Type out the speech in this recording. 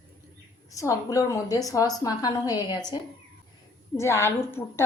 সবগুলোর মধ্যে সস মাখানো হয়ে গেছে। যে আলুর পুরটা